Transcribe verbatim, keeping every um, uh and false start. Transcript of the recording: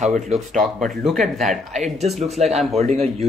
How it looks stock, but look at that. It just looks like I'm holding a